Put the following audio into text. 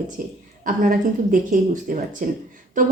আপনারা কিন্তু দেখেই বুঝতে পারছেন। তো।